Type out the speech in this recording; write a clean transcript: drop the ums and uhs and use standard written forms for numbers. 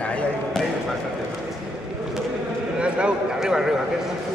Ahí hay bastante. Le has dado de arriba arriba, ¿qué es?